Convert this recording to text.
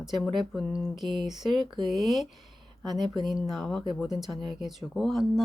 재물의 분깃을 그의 아내 브닌나와 그의 모든 자녀에게 주고 한나.